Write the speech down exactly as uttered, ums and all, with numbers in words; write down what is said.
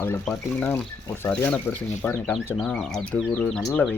அதில் பார்த்தீங்கன்னா ஒரு சரியான பெருசு. இங்கே பாருங்கள், காமிச்சேன்னா அது ஒரு நல்ல.